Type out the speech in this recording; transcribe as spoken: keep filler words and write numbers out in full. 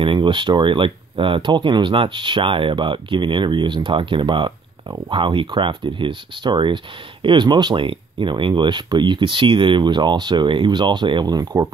An English story. Like uh, Tolkien was not shy about giving interviews and talking about how he crafted his stories. It was mostly, you know, English, but you could see that it was also, he was also able to incorporate